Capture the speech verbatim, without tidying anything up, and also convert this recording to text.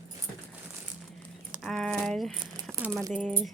আর আমাদের।